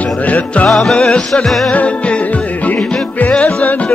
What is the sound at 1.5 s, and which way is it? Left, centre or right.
Music, centre.